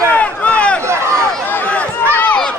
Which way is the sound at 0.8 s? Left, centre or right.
Right.